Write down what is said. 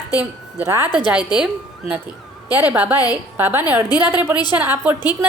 રાત જાય તેમ નથી. ત્યારે બાબાને અડધી રાત્રે પરિચય આપવો ઠીક.